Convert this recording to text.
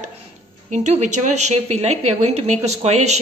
Into whichever shape we like. We are going to make a square shape.